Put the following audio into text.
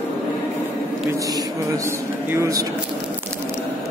which was used.